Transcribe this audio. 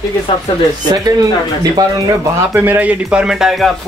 के हिसाब से बेचते हैं। सेकंड डिपार्टमेंट में वहाँ पे मेरा ये डिपार्टमेंट आएगा। आपको।